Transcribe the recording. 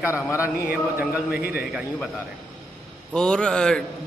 हमारा नहीं है, वो जंगल में ही रहेगा, यूँ बता रहे हैं। और।